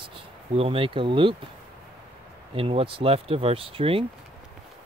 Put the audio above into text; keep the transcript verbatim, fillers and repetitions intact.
We'll make a loop in what's left of our string.